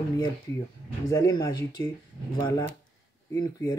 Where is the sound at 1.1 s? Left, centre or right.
Centre.